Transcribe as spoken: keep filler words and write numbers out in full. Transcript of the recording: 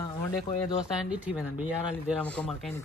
हुण देखो ये दोस्त आहिनि ॾिठी वेंदा आहिनि, यार हाली देरा मुकम्मल कहीं।